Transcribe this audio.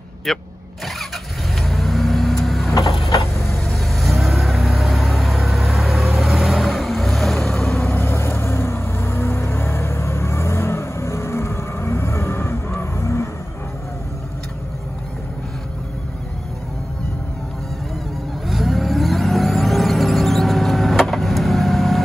Yep.